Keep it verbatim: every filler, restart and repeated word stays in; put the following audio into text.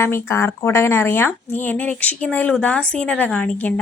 ഈ കാർക്കോടകനറിയാം. നീ എന്നെ രക്ഷിക്കുന്നതിൽ ഉദാസീനത കാണിക്കണ്ട.